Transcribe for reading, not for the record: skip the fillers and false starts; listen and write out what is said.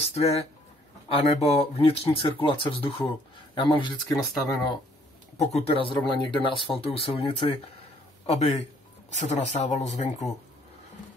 Vrstvě, anebo vnitřní cirkulace vzduchu. Já mám vždycky nastaveno, pokud teda zrovna někde na asfaltovou silnici, aby se to nasávalo zvenku.